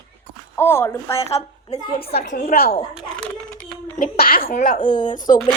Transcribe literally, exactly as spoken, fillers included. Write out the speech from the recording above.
อ้อลืมไปครับ ในสวนสัตว์ของเรา ในป่าของเราเออส่งไป